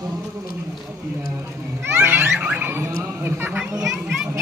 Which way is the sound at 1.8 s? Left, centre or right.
Right.